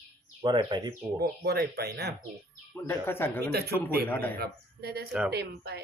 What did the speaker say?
บ่ได้ไปที่ปู บ่ได้ไปหน้าปู มันได้เขาสั่นก็ มีแต่ชุด มันชุ่มพุ่นแล้วได้ เต็มครับ ได้แต่ชุดเต็มไป